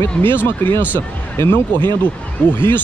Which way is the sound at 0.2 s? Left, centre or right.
Left.